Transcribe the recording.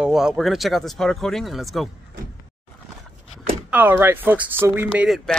So we're gonna check out this powder coating and let's go. All right, folks, so we made it back.